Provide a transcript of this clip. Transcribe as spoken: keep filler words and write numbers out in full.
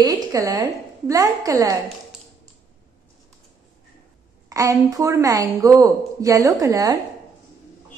Red color, black color. M for mango, yellow color.